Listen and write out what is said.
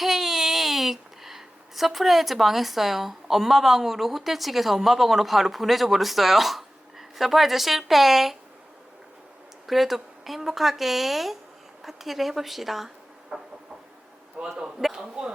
케이크 surprise 망했어요. 엄마 방으로, 호텔 측에서 엄마 방으로 바로 보내줘 버렸어요. Surprise 실패. 그래도 행복하게 파티를 해봅시다. 맞아. 네.